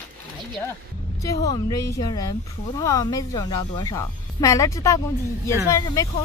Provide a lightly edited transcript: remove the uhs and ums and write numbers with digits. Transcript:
哎呀！最后我们这一行人葡萄没整着多少，买了只大公鸡，也算是没空。